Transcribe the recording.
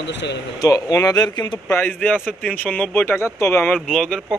তো ওনাদের কিন্তু প্রাইস দেওয়া আছে 390 টাকা। তবে আমার ব্লগের পক্ষ